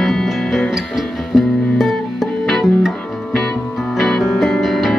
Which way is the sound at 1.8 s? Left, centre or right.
Centre.